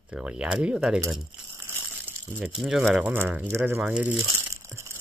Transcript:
てかこれやるよ、誰かに。みんな近所ならこんなんいくらでもあげるよ。